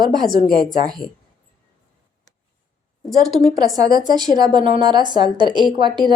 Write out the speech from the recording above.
भाजून घ्यायचा आहे. जर तुम्ही प्रसादाचा शिरा बनवणार असाल तर 1 वाटी.